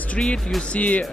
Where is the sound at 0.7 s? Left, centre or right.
Left.